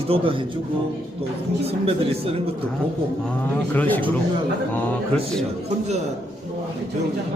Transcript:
지도도 해주고 또 선배들이 쓰는 것도 보고. 아, 그런 식으로. 아, 그렇죠. 혼자 배우기.